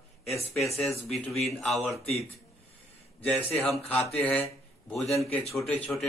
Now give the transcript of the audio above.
spaces between our teeth. जैसे हम खाते हैं, भोजन के छोटे छोटे।